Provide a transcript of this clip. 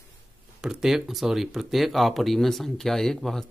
प्रत्येक अपरिमेय संख्या एक।